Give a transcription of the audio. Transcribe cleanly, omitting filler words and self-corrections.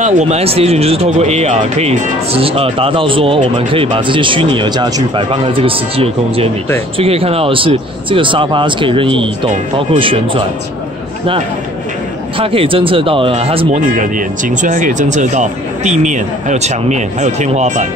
那我们 iStation 就是透过 AR 可以达到说，我们可以把这些虚拟的家具摆放在这个实际的空间里。所以可以看到的是，这个沙发是可以任意移动，包括旋转。那它可以侦测到的，它是模拟人的眼睛，所以它可以侦测到地面、还有墙面、还有天花板。